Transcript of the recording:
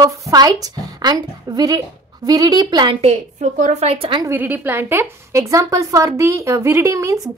Chlorophytes and Viridiplantae. Chlorophytes and Viridiplantae. Example for the Viridi means